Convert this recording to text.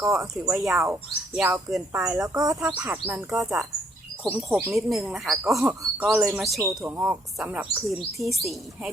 ก็ถือว่ายาวยาวเกินไป แล้วก็ถ้าผัดมันก็จะ ขมๆนิดนึงนะคะ ก็เลยมาโชว์ถั่วงอกสำหรับคืนที่ 4 ให้